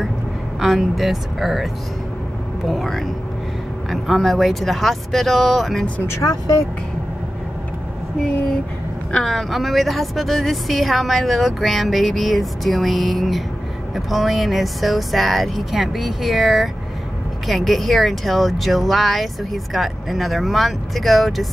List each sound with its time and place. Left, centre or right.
0.6 s a woman's voice: centre
6.2 s speech: left
9.2 s a woman's voice: centre